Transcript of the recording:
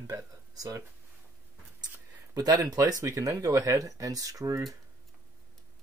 Better. So with that in place, we can then go ahead and screw